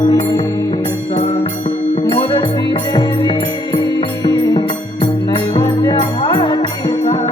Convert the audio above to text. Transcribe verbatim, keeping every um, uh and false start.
मूर्ती देवी नैवेद्य हातीचा.